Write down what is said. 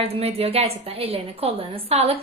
Yardım ediyor. Gerçekten ellerine kollarına sağlık.